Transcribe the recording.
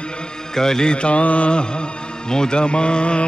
कलिताः मुदमा।